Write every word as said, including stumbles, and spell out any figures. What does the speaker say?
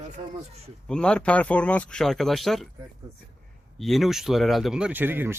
Performans kuşu. Bunlar performans kuşu arkadaşlar. Yeni uçtular herhalde bunlar. İçeri girmiş.